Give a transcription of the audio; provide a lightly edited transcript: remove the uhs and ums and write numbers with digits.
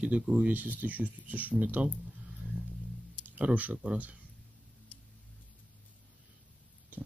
Такой увесистый, чувствуется, что металл. Хороший аппарат.